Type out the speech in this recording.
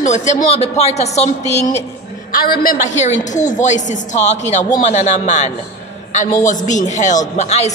Know if they want to be part of something. I remember hearing two voices talking, a woman and a man, and I was being held. My eyes